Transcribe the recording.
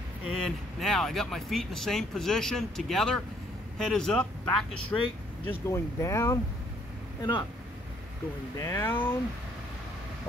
And now I got my feet in the same position together. Head is up, back is straight, just going down and up. Going down.